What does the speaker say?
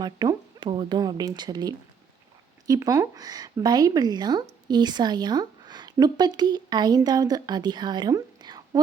மட்டும் போதும் அப்படின்னு சொல்லி. இப்போ பைபிளில் ஏசாயா 35வது அதிகாரம்.